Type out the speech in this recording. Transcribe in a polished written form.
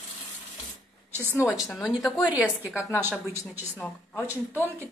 Чесночным, но не такой резкий, как наш обычный чеснок, а очень тонкий.